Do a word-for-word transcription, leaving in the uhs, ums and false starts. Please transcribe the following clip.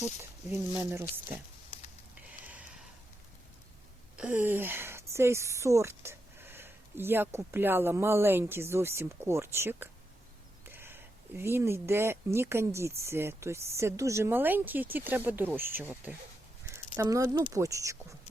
Тут він в мене росте. Е, Цей сорт я купляла маленький зовсім корчик. Він йде не кондиція, тобто це дуже маленький, який треба дорощувати. Там на одну почечку.